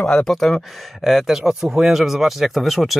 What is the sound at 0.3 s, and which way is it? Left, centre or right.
Speech, centre.